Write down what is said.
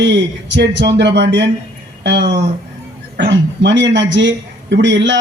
Chat Soundarapandian, மணி அண்ணாச்சி, இப்படி எல்லா.